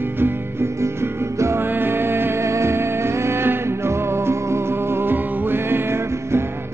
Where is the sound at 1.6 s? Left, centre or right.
Right.